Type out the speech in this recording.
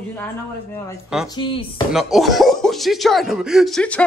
I know what it smells like. Huh? Cheese. No. Oh, she's trying to.